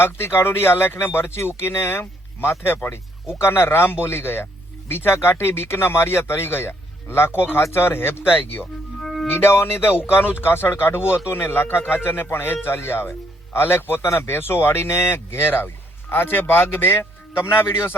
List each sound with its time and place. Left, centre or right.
0.0 s speech: left
9.0 s music: centre
9.3 s speech: left